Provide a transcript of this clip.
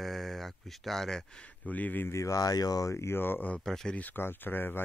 Acquistare gli ulivi in vivaio, io preferisco altre